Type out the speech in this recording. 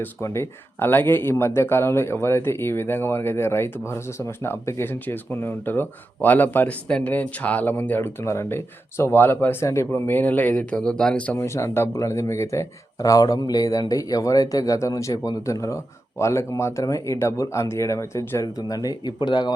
చేసుకోండి. అలాగే ఈ మధ్య కాలంలో ఎవరైతే ఈ విధంగా మనకైతే రైతు భరోసా సంబంధించిన అప్లికేషన్ చేసుకుని ఉంటారో వాళ్ళ పరిస్థితి అంటే చాలామంది అడుగుతున్నారండి. సో వాళ్ళ పరిస్థితి అంటే ఇప్పుడు మే నెల ఏదైతే ఉందో దానికి సంబంధించిన డబ్బులు అనేది మీకైతే రావడం లేదండి. ఎవరైతే గతం నుంచి పొందుతున్నారో వాళ్ళకి మాత్రమే ఈ డబ్బులు అందించడం అయితే జరుగుతుందండి. ఇప్పుడు దాకా.